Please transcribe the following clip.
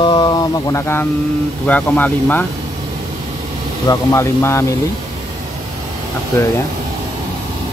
Menggunakan 2,5 mili kabelnya.